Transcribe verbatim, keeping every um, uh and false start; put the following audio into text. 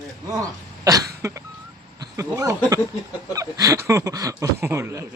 โอ้ Wala.